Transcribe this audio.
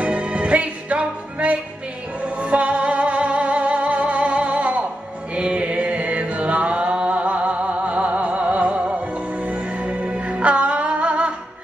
Please don't make me fall in love. Ah.